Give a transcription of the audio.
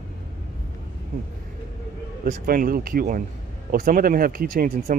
Let's find a little cute one. Oh, some of them have keychains and some